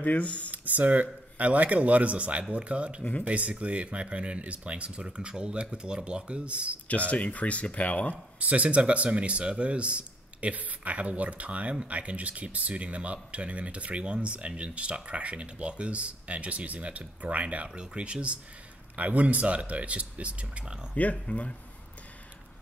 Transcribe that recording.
Is? So I like it a lot as a sideboard card. Basically, if my opponent is playing some sort of control deck with a lot of blockers. Just to increase your power. So since I've got so many servos, if I have a lot of time, I can just keep suiting them up, turning them into 3/1s, and just start crashing into blockers, and just using that to grind out real creatures. I wouldn't start it though, it's too much mana. Yeah, no.